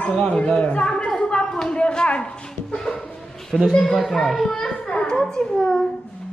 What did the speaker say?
Solară de aia. Pe supraponderal. Că deci nu fac. Uitați-vă!